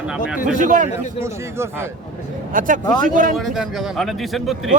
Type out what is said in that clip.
খুশি করেন। খুশি করছে। আচ্ছা, খুশি করেন। মানে দিছেন 32।